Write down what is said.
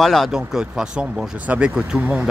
Voilà, donc de toute façon, bon, je savais que tout le monde